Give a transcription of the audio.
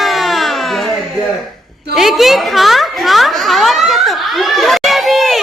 এ কি খা খা খাওয়াচ্ছে তো।